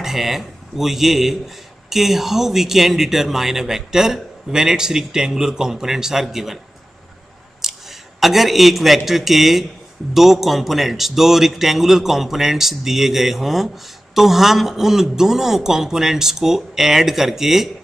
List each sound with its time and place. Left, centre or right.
0.0 s speech: centre
7.6 s a man's voice: centre